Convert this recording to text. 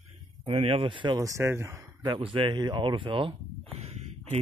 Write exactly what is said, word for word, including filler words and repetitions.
And then the other fella said that was there, the older fella, he